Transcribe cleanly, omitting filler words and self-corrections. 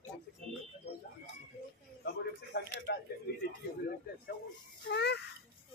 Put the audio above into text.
طب ونمسكها منين بقى؟ ايدي دي.